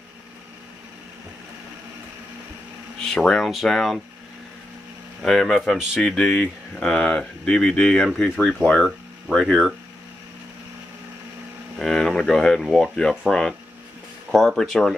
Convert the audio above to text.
Surround sound, AM, FM, CD, DVD, MP3 player right here. And I'm going to go ahead and walk you up front. Carpets are in